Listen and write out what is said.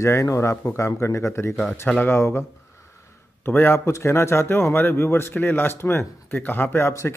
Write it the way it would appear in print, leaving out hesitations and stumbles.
Design और आपको काम करने का तरीका अच्छा लगा होगा। तो भाई आप कुछ कहना चाहते हो हमारे व्यूवर्स के लिए लास्ट में कि कहाँ पे आपसे?